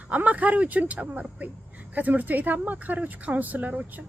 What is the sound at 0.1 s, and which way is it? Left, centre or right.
Speech, right.